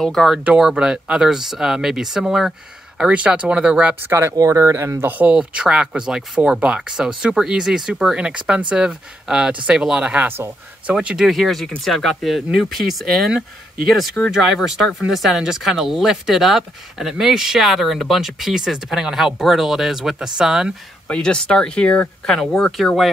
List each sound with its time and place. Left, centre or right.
0.0 s speech: centre
0.4 s speech: centre
4.1 s speech: right
5.1 s speech: centre
11.0 s speech: centre
11.2 s speech: centre
14.3 s speech: centre
21.1 s speech: centre